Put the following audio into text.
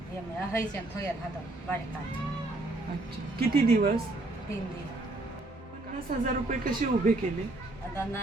ये मैं हईसे थोयल हदम बारीकान. अच्छा, किती दिवस? 3 दिवस. 50,000 रुपये कसे उभे केले? आता.